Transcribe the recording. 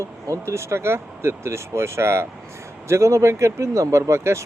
29 টাকা 33 পয়সা। যে কোনো ব্যাংকের পিন নাম্বার বা ক্যাশ।